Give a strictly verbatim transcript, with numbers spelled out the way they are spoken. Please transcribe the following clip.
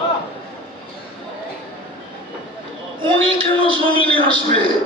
উনি কেন জমিনে আসবে?